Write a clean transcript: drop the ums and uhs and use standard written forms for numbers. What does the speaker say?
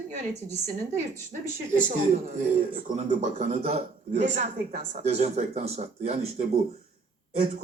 Yöneticisinin de yurt dışında bir şirketi Eski olduğunu öğreniyoruz. Ekonomi Bakanı da biliyorsun Dezenfektan sattı. Dezenfektan sattı. Yani işte bu et.